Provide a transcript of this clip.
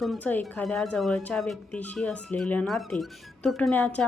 तुमचं एखाद्या जवळच्या व्यक्तीशी असलेलं नाते तुटण्याच्या.